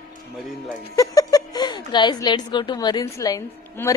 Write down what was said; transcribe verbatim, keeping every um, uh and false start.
Marine Line. Guys, let's go to Marines Line.